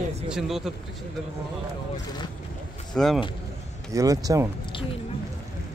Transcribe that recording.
İçinde o'tiribdi, ichida. Sizlarmi? Yili nechami? 2020.